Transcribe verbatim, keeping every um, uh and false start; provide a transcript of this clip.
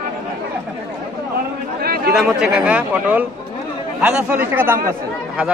কি দাম হচ্ছে কাকা পটল? হাজার চল্লিশ টাকা দাম করছে। হাজার।